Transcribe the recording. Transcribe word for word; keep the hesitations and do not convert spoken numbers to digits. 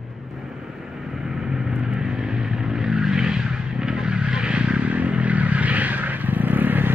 (no speech)